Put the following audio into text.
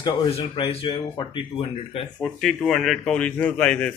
इसका original price जो है वो 4200 का है। 4200 का ओरिजिनल प्राइस है।